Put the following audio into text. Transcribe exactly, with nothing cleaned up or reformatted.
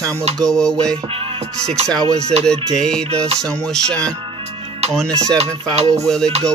Time will go away. Six hours of the day, the sun will shine. On the seventh hour, will it go?